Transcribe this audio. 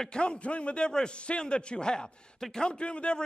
To come to Him with every sin that you have, to come to Him with every